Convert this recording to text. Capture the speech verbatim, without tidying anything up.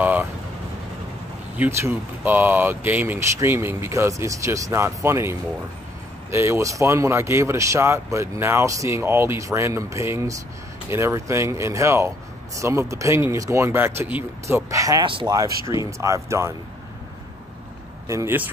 uh, YouTube uh, gaming streaming because it's just not fun anymore. It was fun when I gave it a shot, but now seeing all these random pings and everything, and hell, some of the pinging is going back to even to past live streams I've done. And it's